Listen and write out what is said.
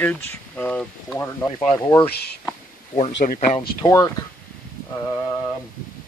495 horse, 470 pounds torque.